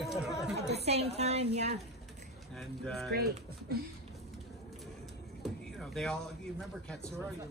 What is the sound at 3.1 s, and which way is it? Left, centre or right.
Speech, right.